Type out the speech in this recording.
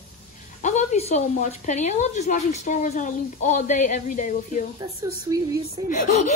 I love you so much, Penny. I love just watching Star Wars on a loop all day, every day with you. That's so sweet of you to say, Martin.